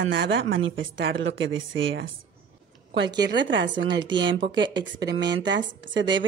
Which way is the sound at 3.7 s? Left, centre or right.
Centre.